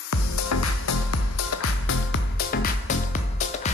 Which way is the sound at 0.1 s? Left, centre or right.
Left.